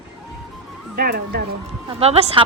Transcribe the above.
দাঁড়াও দাঁড়াও। বাবা।